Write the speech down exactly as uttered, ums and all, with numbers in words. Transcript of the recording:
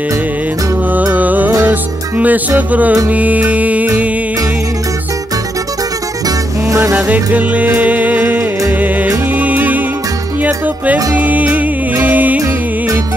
Μεσοδρομής. Μάνα δεν κλαίει για το παιδί.